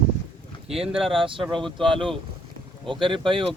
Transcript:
కేంద్ర రాష్ట్ర ప్రభుత్వాలు ఒకరిపై.